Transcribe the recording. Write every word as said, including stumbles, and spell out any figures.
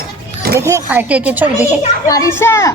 দেখি আর কে কে ছবি দেখি। আরিশা।